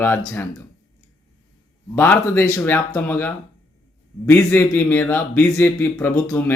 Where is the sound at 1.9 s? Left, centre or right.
Centre.